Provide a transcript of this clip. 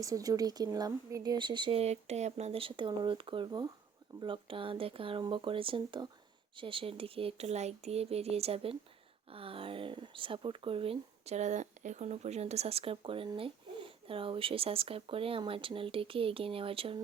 কিছু জুড়ি কিনলাম। ভিডিও শেষে একটাই আপনাদের সাথে অনুরোধ করব, ব্লগটা দেখা আরম্ভ করেছেন তো শেষের দিকে একটা লাইক দিয়ে বেরিয়ে যাবেন আর সাপোর্ট করবেন। যারা এখনও পর্যন্ত সাবস্ক্রাইব করেন নাই তারা অবশ্যই সাবস্ক্রাইব করে আমার চ্যানেলটিকে এগিয়ে নেওয়ার জন্য।